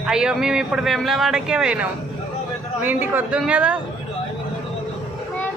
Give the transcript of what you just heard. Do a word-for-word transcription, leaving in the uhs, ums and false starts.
అయ్యో, మేము ఇప్పుడు వేములవాడకే పోయినాం, మీ ఇంటికి వద్దాం కదా.